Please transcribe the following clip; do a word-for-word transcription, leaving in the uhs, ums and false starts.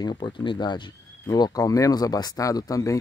Tem oportunidade. No local menos abastado também.